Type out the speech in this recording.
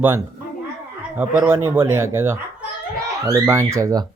બંધ. અપર્વ નહીં બોલી શકે. જો ઓલી બાંધ છે જો.